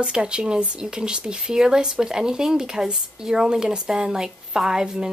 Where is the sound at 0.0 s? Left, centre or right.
Centre.